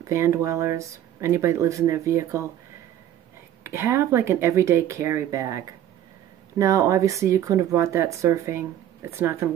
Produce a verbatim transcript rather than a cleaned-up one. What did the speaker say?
Van dwellers, anybody that lives in their vehicle, have like an everyday carry bag. Now, obviously, you couldn't have brought that surfing. It's not gonna